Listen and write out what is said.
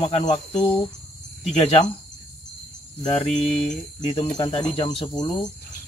Makan waktu 3 jam dari ditemukan tadi jam 10.